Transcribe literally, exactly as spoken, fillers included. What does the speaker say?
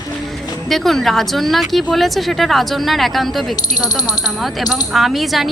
দেখুন, রাজন্যা কি বলেছে সেটা রাজন্যার একান্ত ব্যক্তিগত মতামত এবং আমি জানি।